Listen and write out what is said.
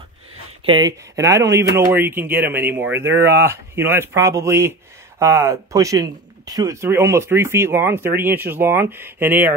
Okay, and I don't even know where you can get them anymore. They're, you know, that's probably pushing 2, 3, almost 3 feet long, 30 inches long, and they are